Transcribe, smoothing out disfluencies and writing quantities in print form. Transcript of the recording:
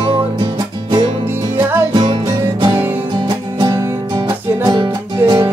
Que un día yo te di, has llenado tu interior.